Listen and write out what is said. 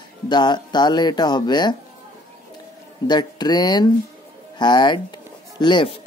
তাহলে এটা হবে the train had left.